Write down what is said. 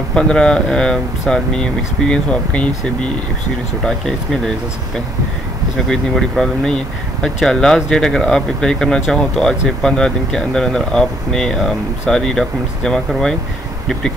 15 साल minimum experience हो, आप कहीं से भी एक्सपीरियंस उठा के इसमें ले जा सकते हैं, इसमें कोई इतनी बड़ी प्रॉब्लम नहीं है। अच्छा, लास्ट डेट अगर आप अप्लाई करना चाहो तो आज से 15 दिन के अंदर अंदर आप अपने सारी डॉक्यूमेंट्स जमा करवाएं डिप्टी।